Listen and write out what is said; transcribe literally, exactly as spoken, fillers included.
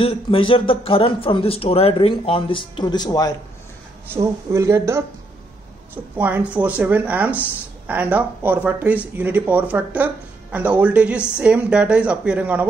We'll measure the current from this toroid ring on this through this wire. So we will get the so zero point four seven amps, and the power factor is unity power factor, and the voltage is same data is appearing on our.